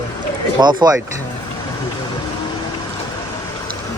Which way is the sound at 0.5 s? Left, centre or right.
Centre.